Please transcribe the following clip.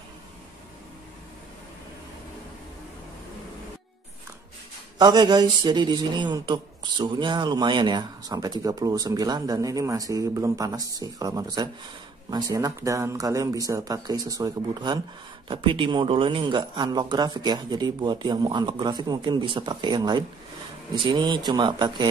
Oke guys, jadi di sini untuk suhunya lumayan ya, sampai 39, dan ini masih belum panas sih kalau menurut saya. Masih enak dan kalian bisa pakai sesuai kebutuhan. Tapi di Modulo ini nggak unlock grafik ya, jadi buat yang mau unlock grafik mungkin bisa pakai yang lain. Di sini cuma pakai